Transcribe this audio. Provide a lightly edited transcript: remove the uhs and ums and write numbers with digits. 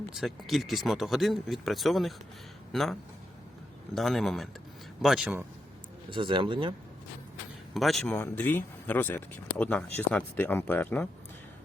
Це кількість мотогодин, відпрацьованих на даний момент. Бачимо заземлення, бачимо дві розетки. Одна 16 амперна.